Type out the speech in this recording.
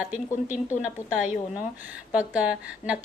Atin, kontento na po tayo, no? Pagka